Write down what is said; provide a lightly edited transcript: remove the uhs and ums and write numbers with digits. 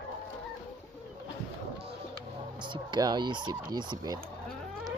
19 20 21.